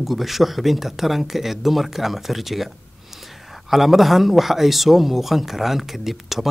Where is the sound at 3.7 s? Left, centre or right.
Centre.